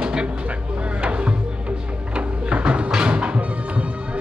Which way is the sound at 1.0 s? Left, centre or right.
Right.